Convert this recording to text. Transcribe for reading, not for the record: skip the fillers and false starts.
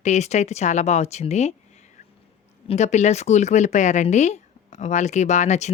Taste అయితే చాలా బాగా వచ్చింది. ఇంకా పిల్లలు స్కూల్కి వెళ్ళిపోయారండి. వాళ్ళకి బాగా నచ్చింది.